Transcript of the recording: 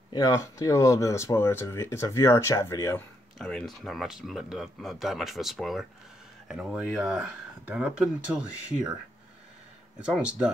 You know, to give a little bit of a spoiler, it's a VRChat video. I mean, not that much of a spoiler. And only done up until here. It's almost done.